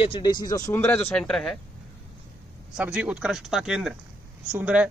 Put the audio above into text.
HDC जो सुंदर जो सेंटर है, सब्जी उत्कृष्टता केंद्र सुंदर।